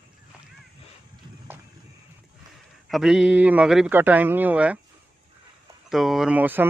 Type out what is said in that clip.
अभी मगरिब का टाइम नहीं हुआ है तो, और मौसम।